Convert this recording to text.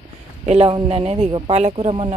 ఎలా ఉందనేది. ఇగో పాలకూర మొన్న.